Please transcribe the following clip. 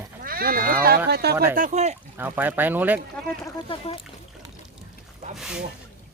นั่นน่ะ เอาละ ตาค่อย ตาค่อย ตาค่อย เอาไป ไปหนูเล็ก ตาค่อย ตาค่อย ตาค่อย